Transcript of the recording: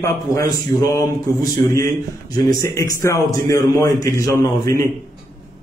Pas pour un surhomme que vous seriez, je ne sais, extraordinairement intelligent. Non, venez.